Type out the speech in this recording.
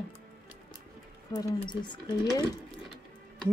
Французское.